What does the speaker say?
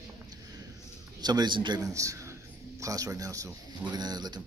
Somebody's in Draven's class right now, so we're gonna let them.